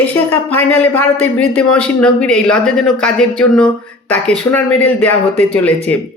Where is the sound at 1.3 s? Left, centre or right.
Centre.